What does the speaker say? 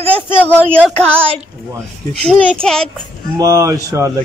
This is your card. Check. MashaAllah.